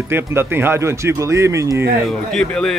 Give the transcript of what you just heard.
Tempo ainda tem rádio antigo ali, menino. Que beleza.